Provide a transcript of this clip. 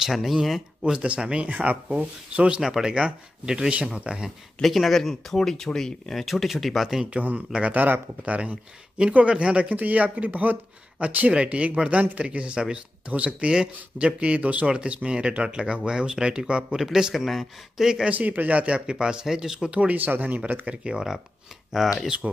अच्छा नहीं है, उस दशा में आपको सोचना पड़ेगा, डिटरेशन होता है। लेकिन अगर इन थोड़ी छोटी छोटी बातें जो हम लगातार आपको बता रहे हैं, इनको अगर ध्यान रखें तो ये आपके लिए बहुत अच्छी वैरायटी, एक वरदान के तरीके से साबित हो सकती है। जबकि 238 में रेड रॉट लगा हुआ है, उस वैरायटी को आपको रिप्लेस करना है, तो एक ऐसी प्रजाति आपके पास है जिसको थोड़ी सावधानी बरत करके और आप इसको।